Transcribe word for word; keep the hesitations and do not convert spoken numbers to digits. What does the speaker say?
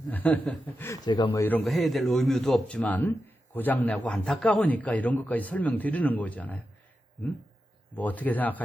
제가 뭐 이런 거 해야 될 의무도 없지만 고장내고 안타까우니까 이런 것까지 설명드리는 거잖아요. 음? 뭐 어떻게 생각하세요?